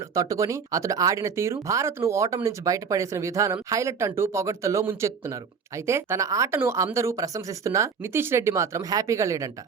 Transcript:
తట్టుకొని అతడు ఆడిన తీరు, భారత్ ను ఓటమి నుంచి బయటపడేసిన విధానం హైలైట్ అంటూ పొగడ్తల్లో ముంచెత్తుతున్నారు. అయితే తన ఆటను అందరూ ప్రశంసిస్తున్నా నితీష్ రెడ్డి మాత్రం హ్యాపీగా లేడంట.